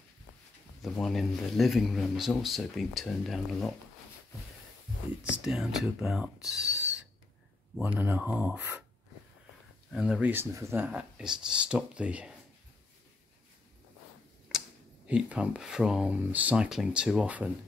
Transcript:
The one in the living room has also been turned down a lot. It's down to about 1.5. And the reason for that is to stop the heat pump from cycling too often.